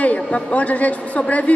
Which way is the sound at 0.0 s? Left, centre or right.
Left.